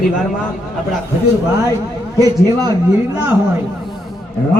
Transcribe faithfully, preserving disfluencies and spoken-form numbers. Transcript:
વારમાં આપણા ખજૂરભાઈ કે જેવા વિરલા હોય.